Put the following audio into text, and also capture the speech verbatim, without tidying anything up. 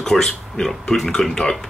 Of course, you know, Putin couldn't talk.